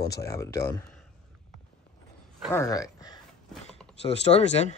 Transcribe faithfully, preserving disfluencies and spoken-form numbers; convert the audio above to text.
Once I have it done. All right, so the starter's in.